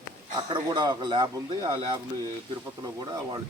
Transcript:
అక్కడ కూడా ఒక ల్యాబ్ ఉంది. ఆ ల్యాబ్ని తిరుపతిలో కూడా వాళ్ళు.